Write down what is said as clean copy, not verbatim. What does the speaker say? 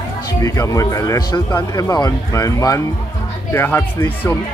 Schwiegermutter lächelt dann immer und mein Mann, der hat es nicht so.